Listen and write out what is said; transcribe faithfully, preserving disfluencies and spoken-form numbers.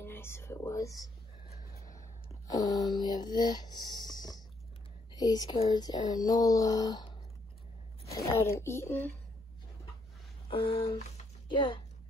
Nice if it was. Um, we have this. These cards, Aaron Nola and Adam Eaton. Um, yeah.